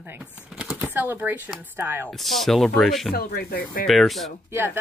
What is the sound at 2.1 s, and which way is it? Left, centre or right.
Speech, centre.